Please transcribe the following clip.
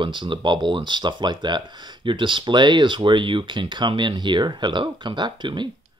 And the bubble and stuff like that. Your display is where you can come in here. Hello, come back to me.